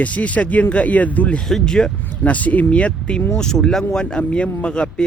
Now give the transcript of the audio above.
Sii sa giyangkaya Dhul Hijjah na sii miyatimo so langowan a miyamakapiya.